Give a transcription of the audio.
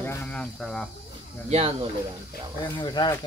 Ya no me dan trabajo. Ya no le dan trabajo. Es muy raro que